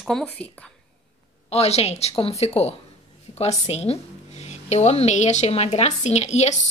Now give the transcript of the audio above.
Como fica. Ó, gente, como ficou. Ficou assim. Eu amei, achei uma gracinha. E é